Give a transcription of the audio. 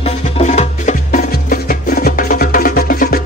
(no speech)